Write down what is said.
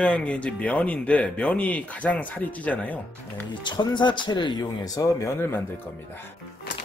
중요한 게 이제 면인데, 면이 가장 살이 찌잖아요. 이 천사채를 이용해서 면을 만들 겁니다.